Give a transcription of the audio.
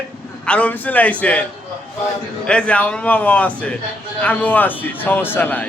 আর অফিসে লাইছেন। এই যে আমার মামাও আছে, আমিও আছি, সমস্যা নাই।